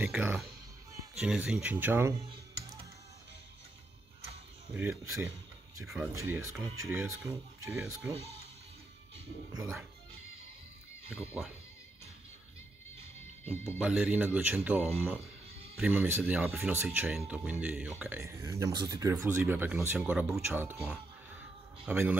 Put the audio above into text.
Cinese in Cincian. Sì, si fa, ci riesco, ci riesco, ci riesco. Voilà. Ecco qua. Un po' ballerina 200 ohm. Prima mi segnava perfino 600, quindi ok. Andiamo a sostituire il fusibile perché non si è ancora bruciato, ma avendo una